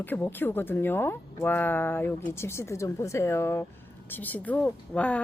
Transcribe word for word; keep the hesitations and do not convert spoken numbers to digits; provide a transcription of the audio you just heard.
이렇게 못 키우거든요. 와, 여기 집시도 좀 보세요. 집시도 와.